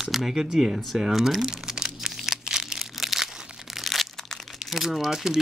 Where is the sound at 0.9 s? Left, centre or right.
Centre.